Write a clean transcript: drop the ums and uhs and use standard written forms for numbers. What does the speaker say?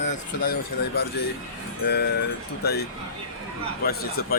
Sprzedają się najbardziej tutaj właśnie co pani.